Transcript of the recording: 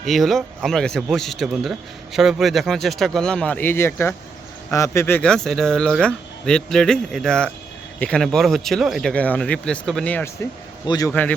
এই হলো আমরা কাছে বৈশিষ্ট্য বন্ধুরা, সর্বোপরি দেখানোর চেষ্টা করলাম। আর এই যে একটা পেঁপে গাছ, এটা হলো রেড লেডি, এটা এখানে বড় হচ্ছিল, এটাকে রিপ্লেস করে নিয়ে আসছি। ওই যে ওখানে।